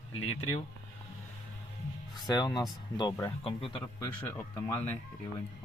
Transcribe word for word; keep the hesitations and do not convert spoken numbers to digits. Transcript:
Літрів. Все у нас добре. Комп'ютер пише оптимальний рівень.